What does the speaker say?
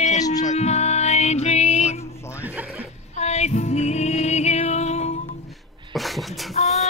Cross was like my dreams, 5 foot 5. I see you. What the